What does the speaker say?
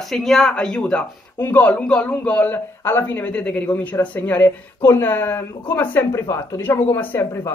Segna, aiuta, un gol, un gol, un gol, alla fine vedete che ricomincerà a segnare come ha sempre fatto, diciamo come ha sempre fatto.